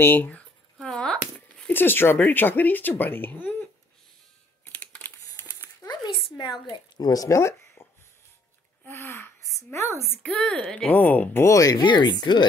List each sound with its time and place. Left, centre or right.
0.0 s speech: left
0.7 s a sound: centre
1.6 s speech: left
4.7 s computer keyboard: centre
5.3 s dog: left
6.7 s speech: left
10.2 s a woman's voice: centre
11.4 s speech: left
11.8 s speech: left